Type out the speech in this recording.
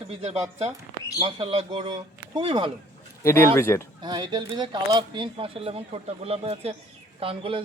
বীজের বাচ্চা, মাশাআল্লাহ গরু খুবই ভালো। এডিএল বীজের। হ্যাঁ, এডিএল বীজের কালার প্রিন্ট মাশাআল্লাহ, এবং ঠোঁটটা গোলাপি আছে, কানগুলো।